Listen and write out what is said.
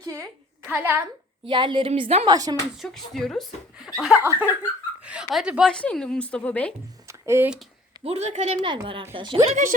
Ki kalem yerlerimizden başlamanızı çok istiyoruz. Hadi başlayın Mustafa Bey. Burada kalemler var arkadaşlar. Arkadaşlar.